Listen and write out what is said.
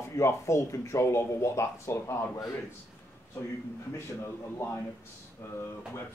You have full control over what that sort of hardware is. So you can commission a Linux web